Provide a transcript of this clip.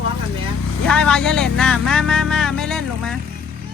ยายว่าอย่าเล่นน้ำมามามาไม่เล่นลงมา